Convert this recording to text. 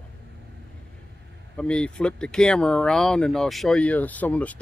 Let me flip the camera around and I'll show you some of the